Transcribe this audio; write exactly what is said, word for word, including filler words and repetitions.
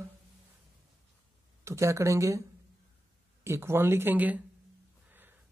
तो क्या करेंगे, एक वन लिखेंगे।